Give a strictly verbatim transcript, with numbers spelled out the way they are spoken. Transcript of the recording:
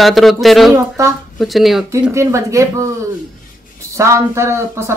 रात रोते रहो, नहीं होता, कुछ नहीं होता। तीन तीन बज गए शांतर।